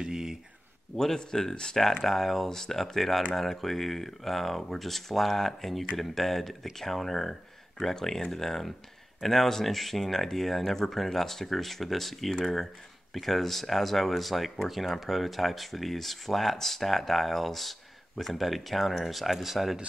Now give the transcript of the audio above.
What if the stat dials that update automatically were just flat and you could embed the counter directly into them? And that was an interesting idea. I never printed out stickers for this either, because as I was like working on prototypes for these flat stat dials with embedded counters, I decided to